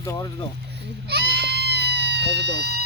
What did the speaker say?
দাও, আর দাও, কত দাও।